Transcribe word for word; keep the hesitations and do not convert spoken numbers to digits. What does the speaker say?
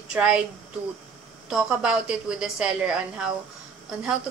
Tried to talk about it with the seller on how on how to.